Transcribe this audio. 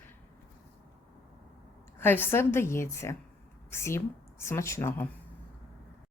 Хай все вдається. Всім смачного!